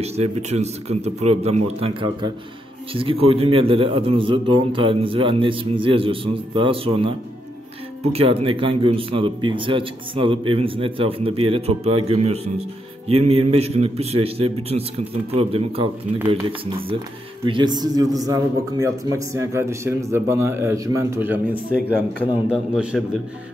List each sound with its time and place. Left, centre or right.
0.0 s speech: right
2.9 s a man's voice: right; by 23.0 s centre